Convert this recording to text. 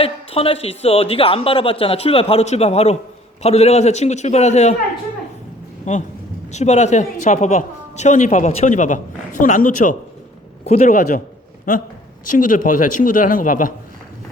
턴할 수 있어. 네가 안 바라봤잖아. 출발, 바로 출발, 바로. 바로 내려가세요. 친구 출발하세요. 출발, 출발. 어, 출발하세요. 자, 봐봐. 채원이 봐봐. 채원이 봐봐. 손 안 놓쳐. 그대로 가죠. 어? 친구들 보세요. 친구들 하는 거 봐봐.